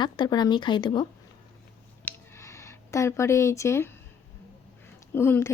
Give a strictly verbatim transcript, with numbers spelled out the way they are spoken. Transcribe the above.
তারপর আমি খাই দেবো। তারপরে এই যে ঘুম থেকে।